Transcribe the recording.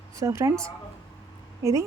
So friends, ఇది.